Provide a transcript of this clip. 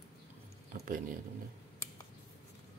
Apa ini ya teman-teman?